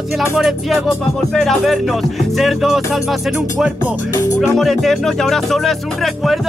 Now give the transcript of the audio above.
Si el amor es ciego pa' volver a vernos, ser dos almas en un cuerpo, puro amor eterno y ahora solo es un recuerdo.